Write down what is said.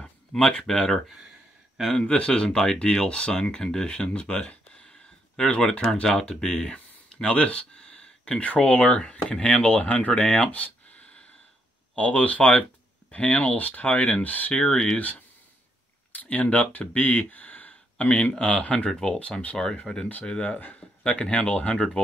Much better. And this isn't ideal sun conditions, but there's what it turns out to be. Now this controller can handle 100 amps. All those 5 panels tied in series end up to be, 100 volts. I'm sorry if I didn't say that. That can handle 100 volts.